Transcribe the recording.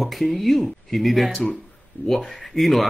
Work in you. He needed to work, you know.